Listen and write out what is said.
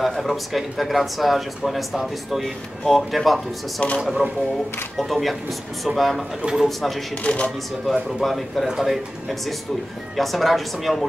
Evropské integrace a že Spojené státy stojí o debatu se silnou Evropou o tom, jakým způsobem do budoucna řešit ty hlavní světové problémy, které tady existují. Já jsem rád, že jsem měl možnost.